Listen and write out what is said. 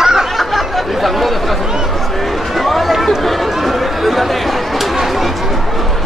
Sí, saludos de atrás.